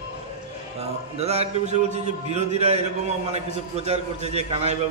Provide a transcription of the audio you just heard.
দাদা, আরেকটা বিষয় বলছি যে বিরোধীরা এরকম মানে কিছু প্রচার করছে যে কানাইবাবু।